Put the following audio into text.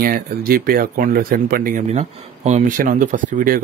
GPay அக்கௌண்ட்டில் send பண்ணிட்டீங்க அப்படின்னா உங்கள் மிஷினை வந்து ஃபஸ்ட்டு வீடியோ.